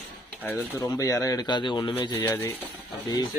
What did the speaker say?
அதுக்கடுத்து ரொம்ப இறை எடுக்காது, ஒன்றுமே செய்யாது. அப்படியே.